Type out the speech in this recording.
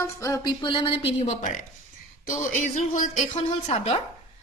Of পিপলে মানে পিন্ধিব পাৰে। তো এইযোৰ হ'ল, এইখন হ'ল চাদৰ।